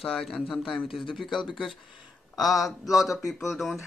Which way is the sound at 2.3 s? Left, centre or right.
Left.